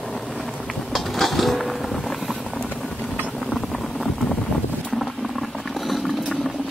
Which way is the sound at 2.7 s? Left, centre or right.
Centre.